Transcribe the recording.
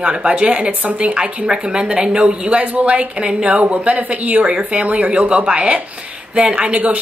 On a budget and it's something I can recommend that I know you guys will like and I know will benefit you or your family, or you'll go buy it, then I negotiate.